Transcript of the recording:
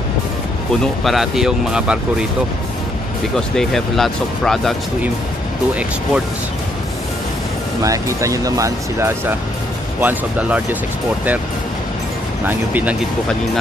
Puno parati yung mga barko rito because they have lots of products to exports. Makikita nyo naman sila sa one of the largest exporter na yung binanggit ko kanina.